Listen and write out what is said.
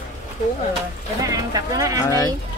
Cuốn rồi. Cho nó ăn, tập cho nó ăn đi.